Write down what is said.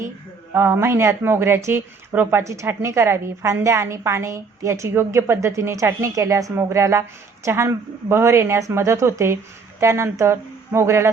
महिन्यात मोगऱ्याची रोपाची छाटणी करावी. फांद्या आणि पाने याची योग्य पद्धतीने छाटणी केल्यास मोगऱ्याला छान बहर येण्यास मदत होते. त्यानंतर मोगऱ्याला.